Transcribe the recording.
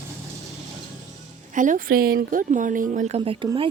Hello friend, good morning, welcome back to my